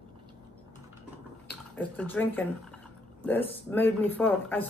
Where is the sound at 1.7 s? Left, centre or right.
Centre.